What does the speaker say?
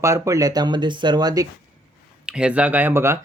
पार पडल्या, त्यामध्ये सर्वाधिक ह्या जागा आहे बघा.